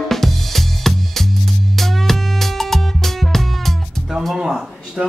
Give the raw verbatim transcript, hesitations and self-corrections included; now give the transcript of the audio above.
Então vamos lá. Estamos